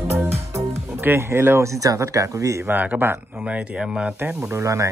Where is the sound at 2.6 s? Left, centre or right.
Right.